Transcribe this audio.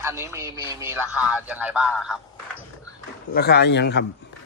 อันนี้มีราคายังไงบ้างอะครับ ราคาอหยังครับ